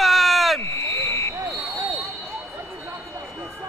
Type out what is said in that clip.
Game!